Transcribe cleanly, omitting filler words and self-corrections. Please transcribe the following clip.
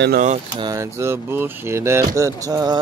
And all kinds of bullshit at the top.